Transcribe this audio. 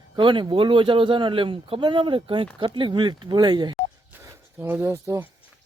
ખબર નહીં, બોલવું ચાલુ થાય ને એટલે ખબર ના પડે કંઈક કેટલીક મિનિટ બોલાઈ જાય. ચાલો દોસ્તો.